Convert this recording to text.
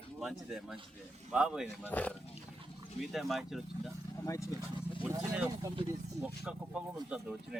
మంచిదే మంచిదే, బాగోయింది మన దగ్గర. మిగతా మాయిచర్ వచ్చిందా? వచ్చిన ఒక్క కుప్ప కూడా ఉంటుంది వచ్చిన.